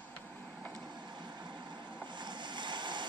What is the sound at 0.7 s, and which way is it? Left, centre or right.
Vehicle, right.